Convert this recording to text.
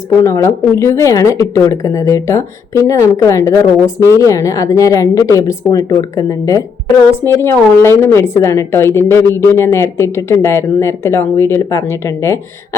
സ്പൂണോളം ഉലുവയാണ് ഇട്ട് കൊടുക്കുന്നത് കേട്ടോ. പിന്നെ നമുക്ക് വേണ്ടത് റോസ്മേരിയാണ്. അത് ഞാൻ 2 ടേബിൾ സ്പൂൺ ഇട്ട് കൊടുക്കുന്നുണ്ട്. റോസ്മേരി ഞാൻ ഓൺലൈനിൽ നിന്ന് മേടിച്ചതാണ് കേട്ടോ. ഇതിന്റെ വീഡിയോ ഞാൻ നേരത്തെ ഇട്ടിട്ടുണ്ടായിരുന്നു, നേരത്തെ ലോങ് വീഡിയോയിൽ പറഞ്ഞിട്ടുണ്ട്.